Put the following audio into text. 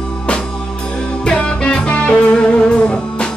(no speech)